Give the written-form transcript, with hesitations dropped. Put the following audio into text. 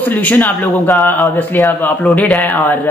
Solution आप लोगों का ऑब्वियसली अब अपलोडेड है और।